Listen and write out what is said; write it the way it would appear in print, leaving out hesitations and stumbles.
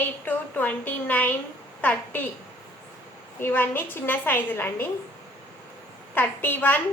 8, 29, 30 ఇవన్నీ చిన్న సైజులు అండి. 31.